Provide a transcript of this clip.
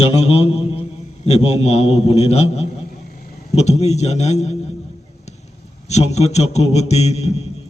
জনগণ এবং মা ও বোনেরা, প্রথমেই জানাই শঙ্কর চক্রবর্তীর।